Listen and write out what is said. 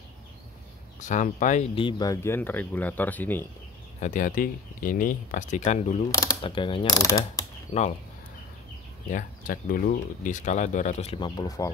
Sampai di bagian regulator sini. Hati-hati, ini pastikan dulu tegangannya udah 0 ya, cek dulu di skala 250 volt.